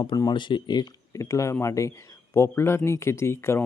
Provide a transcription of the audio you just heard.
પણ મળશે. એટલા માટે પોપ્લરની ખેતી કરવા.